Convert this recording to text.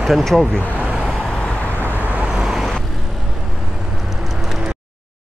Tęczowi.